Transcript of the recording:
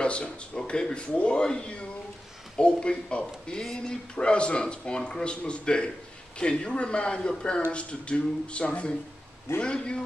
Presents, okay? Before you open up any presents on Christmas Day, can you remind your parents to do something? Will you?